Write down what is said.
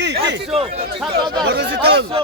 500, 7000।